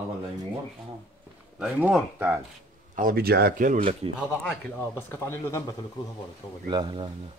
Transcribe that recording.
هذا الليمور. ليمور تعال، هذا بيجي عاكل ولا كيف؟ هذا عاكل بس قطعنا له ذنبته الكرود هذول. لا لا لا.